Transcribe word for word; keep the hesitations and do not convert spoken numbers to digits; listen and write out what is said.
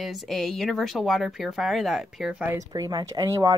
Is a universal water purifier that purifies pretty much any water.